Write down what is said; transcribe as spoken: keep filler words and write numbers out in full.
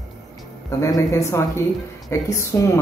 Tá vendo? A intenção aqui é que suma.